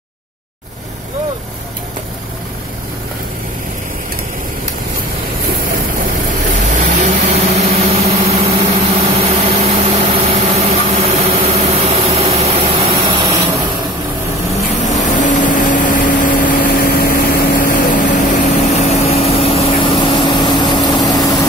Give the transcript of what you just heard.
(no speech)